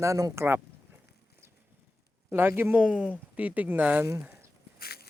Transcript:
Anong crop. Lagi mong titignan.